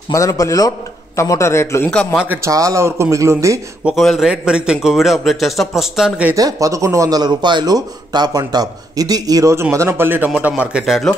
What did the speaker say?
మదనపల్లిలో టమోటా రేట్లు ఇంకా మార్కెట్ చాలా వరకు మిగిలింది. ఒకవేళ రేట్ పెరిగితే ఇంకో వీడియో అప్డేట్ చేస్తా. ప్రస్తుతానికైతే 1100 రూపాయలు top and top. ఇది ఈ రోజు మదనపల్లి టమోటా మార్కెట్ యార్డ్లో.